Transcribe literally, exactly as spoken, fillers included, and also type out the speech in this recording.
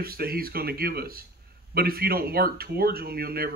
That He's gonna give us. But if you don't work towards them, you'll never.